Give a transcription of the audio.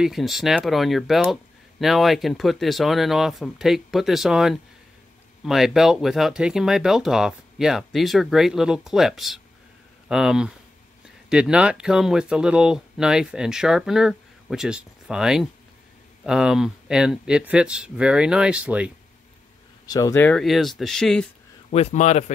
You can snap it on your belt. Now I can put this on and off, put this on my belt without taking my belt off. Yeah, these are great little clips. Did not come with the little knife and sharpener, which is fine. And it fits very nicely. So there is the sheath with modification.